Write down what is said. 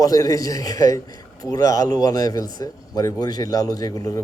কলের এই জায়গায় পুরা আলু বানায় ফেলছে, মানে বরিশাল আলু যেগুলো।